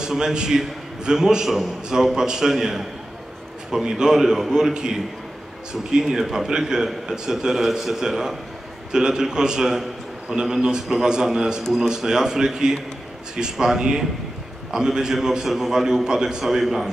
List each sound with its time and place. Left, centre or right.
0.0 s a man's voice: centre